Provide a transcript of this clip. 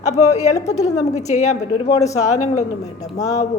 അപ്പോൾ എളുപ്പത്തിൽ നമുക്ക് ചെയ്യാൻ പറ്റും. ഒരുപാട് സാധനങ്ങളൊന്നും വേണ്ട. മാവ്.